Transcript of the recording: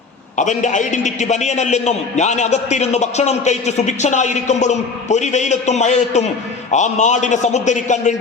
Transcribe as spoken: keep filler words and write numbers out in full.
അവന്റെ ഐഡന്റിറ്റി ബനിയനല്ലെന്നും ഞാൻ അകത്തിരുന്ന് ഭക്ഷണം കഴിച്ച് സുഭിക്ഷനായിരിക്കുമ്പോഴും പൊരിവെയിലത്തും മഴയത്തും ആ നാടിനെ സമുദ്ധരിക്കാൻ വേണ്ടി.